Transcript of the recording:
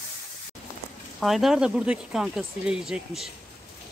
Haydar da buradaki kankasıyla yiyecekmiş.